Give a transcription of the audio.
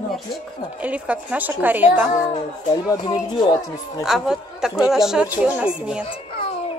Элиф, как наша карета. Galiba binebiliyor atın üstüne. А вот такой лошадки у нас нет.